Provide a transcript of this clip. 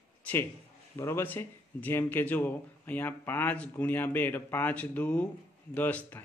છે. બરોબર છે? જેમ કે જુઓ, અહીંયા 5 ગુણ્યા 2 એટલે 5 દુ 10 થાય.